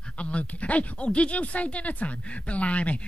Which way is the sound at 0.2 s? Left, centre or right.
Left.